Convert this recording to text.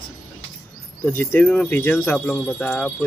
तो जितने भी मैं पिजन्स आप लोगों को बताया।